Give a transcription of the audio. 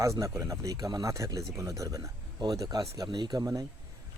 কাজ না করেন, আপনি ইকামা না থাকলে জীবনে ধরবে না। অবৈধ কাজ কি? আপনি ইকামা নাই।